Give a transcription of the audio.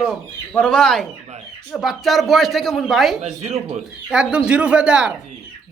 বড় ভাই, বাচ্চার বয়সটা কেমন ভাই? 04। একদম জিরো ফেদার।